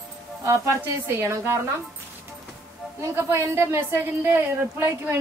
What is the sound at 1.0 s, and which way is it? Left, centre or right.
Speech, right.